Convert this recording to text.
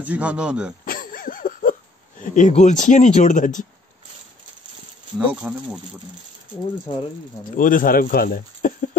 جی کھاندا ہوندا اے۔ ایہہ گولچیاں نہیں چھوڑدا جی۔ نہ، اوہ کھاندے موٹو پتلو۔ اوہ تے سارا ہی کھاندا۔ اوہ تے سارا کجھ کھاندا اے۔